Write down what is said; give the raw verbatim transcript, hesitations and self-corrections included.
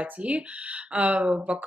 А,